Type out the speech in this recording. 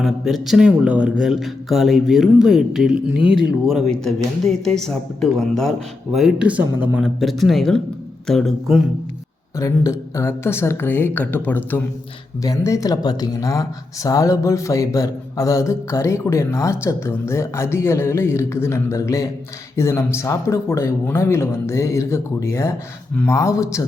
பிரச்சனை உள்ளவர்கள் காலை வெறும் வயிற்றில் நீரில் ஊற வைத்த வெந்தயத்தை சாப்பிட்டு வந்தால் வயிற்று சம்பந்தமான பிரச்சனைகள் தடுக்கும். 2. இரத்த சர்க்கரையை கட்டுப்படுத்தும். வெந்தயத்தில் பார்த்தீங்கன்னா சாலபிள் ஃபைபர், அதாவது கரையக்கூடிய நார்ச்சத்து வந்து அதிக அளவில் இருக்குது நண்பர்களே. இது நம் சாப்பிடக்கூடிய உணவில் வந்து இருக்கக்கூடிய மாவுச்சத்து.